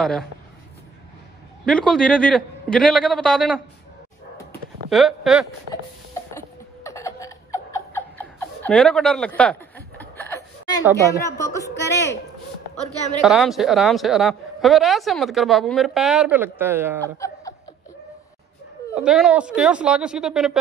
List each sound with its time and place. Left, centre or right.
0.0 s a woman's voice: centre
1.7 s a woman's voice: centre
4.8 s speech: centre
6.3 s laughter: centre
11.1 s a woman's voice: centre
11.7 s a woman's voice: left
13.2 s a woman's voice: centre
17.0 s laughter: centre
18.9 s a woman's voice: centre